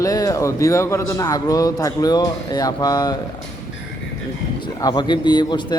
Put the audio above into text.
বিবাহ করার জন্য আগ্রহ থাকলেও এই আফাকে বিয়ে বসতে।